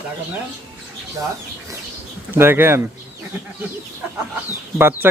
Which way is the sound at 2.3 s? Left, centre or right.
Right.